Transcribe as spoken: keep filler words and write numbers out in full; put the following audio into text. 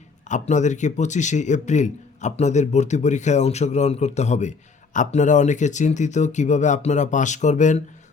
আপনাদেরকে পঁচিশে এপ্রিল আপনাদের ভর্তি পরীক্ষায় অংশগ্রহণ করতে হবে। আপনারা অনেকে চিন্তিত কিভাবে আপনারা পাশ করবেন।